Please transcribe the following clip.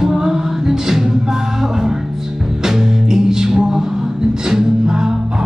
One into my arms, each one into my arms.